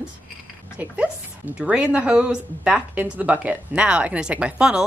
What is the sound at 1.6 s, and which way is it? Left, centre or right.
A woman's voice, centre.